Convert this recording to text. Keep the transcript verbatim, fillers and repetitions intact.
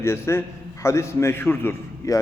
Derecesi hadis meşhurdur. Yani.